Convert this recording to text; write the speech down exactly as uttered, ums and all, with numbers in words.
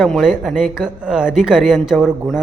त्यामुळे अनेक अधिकारी यांच्यावर गुन्हा.